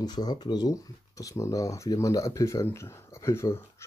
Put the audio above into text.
Für habt oder so, was man da, wie man da Abhilfe.